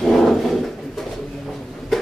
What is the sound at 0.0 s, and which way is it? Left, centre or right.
Dog, centre.